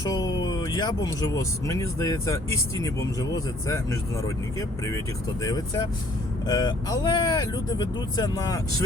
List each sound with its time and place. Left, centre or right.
0.0 s speech: centre